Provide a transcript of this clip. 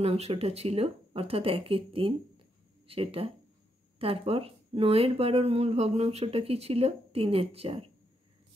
ভগ্নাংশটা ছিল, অর্থাৎ 1/3 সেটা। তারপর 9-এর 12-র মূল ভগ্নাংশটা কি ছিল? 3/4।